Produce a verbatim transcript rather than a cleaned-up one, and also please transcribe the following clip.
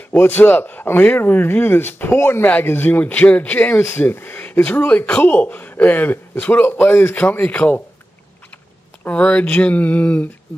What's up? I'm here to review this porn magazine with Jenna Jameson. It's really cool, and it's put up by this company called Virgin.